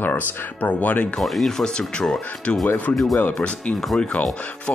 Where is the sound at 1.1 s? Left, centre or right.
Centre.